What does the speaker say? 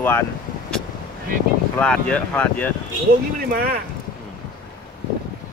วาน พลาดเยอะพลาดเยอะ โอ้ยนี่ไม่ได้มา